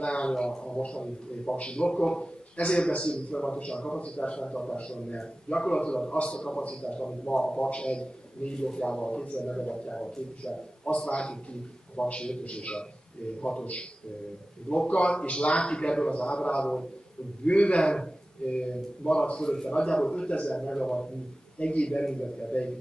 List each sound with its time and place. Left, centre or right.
0.0 s a man's voice: left